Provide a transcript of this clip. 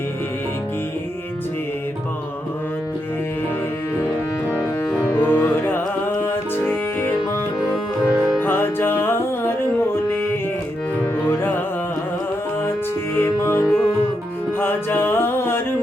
গিয়েছে পথে। ওরা আছে মাগো হাজার মনে, ওরা আছে মাগো হাজার।